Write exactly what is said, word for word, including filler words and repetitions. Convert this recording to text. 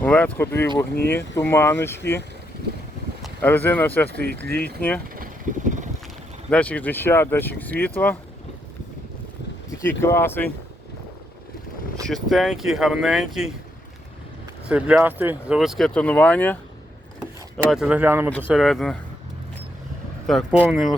L E D ходові вогні, туманочки. Резина вся стоїть літня. Датчик доща, датчик світла. Такий класний. Чистенький, гарненький. Сріблястий, заводське тонування. Давайте заглянемо до середини. Так, повний.